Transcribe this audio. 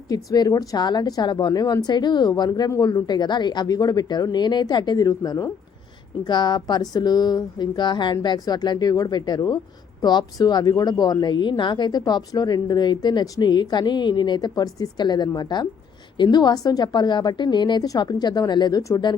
Kids wear కూడా చాలా అంటే చాలా బాగున్నాయి. One side 1 gram gold ఉంటాయి కదా, అవి కూడా పెట్టారు. నేనైతే అట్టే తిరుగుతున్నాను. ఇంకా పర్సులు, ఇంకా హ్యాండ్ బ్యాగ్స్ అట్లాంటివి కూడా పెట్టారు. టాప్స్ అవి కూడా బాగున్నాయి. నాకైతే టాప్స్లో రెండు అయితే నచ్చినాయి, కానీ నేనైతే పర్స్ తీసుకెళ్ళలేదనమాట. ఎందుకు వాస్తవం చెప్పాలి కాబట్టి నేనైతే షాపింగ్ చేద్దామని వెళ్ళలేదు, చూడడానికి.